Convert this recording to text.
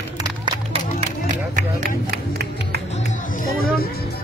Gracias.